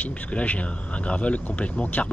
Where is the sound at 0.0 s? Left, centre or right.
Left.